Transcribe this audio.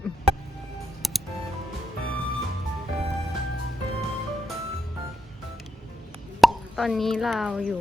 ตอนนี้เราอยู่